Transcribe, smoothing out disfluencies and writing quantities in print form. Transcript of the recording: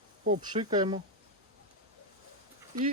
Попшикаємо. І